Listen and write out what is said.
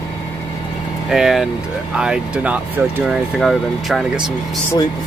And I did not feel like doing anything other than trying to get some sleep.